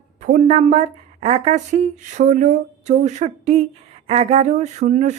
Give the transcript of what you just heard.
Phone number ৮১১৬৬৪১১০।